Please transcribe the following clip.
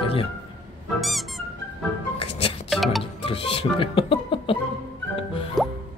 애기야. 제 말 좀 들어주실래요?